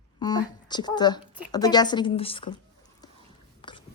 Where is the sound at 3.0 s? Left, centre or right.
Centre.